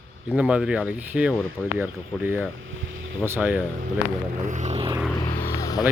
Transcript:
இந்த மாதிரி அழகிய ஒரு பகுதியாக இருக்கக்கூடிய விவசாய விளைநிலங்கள். மலை.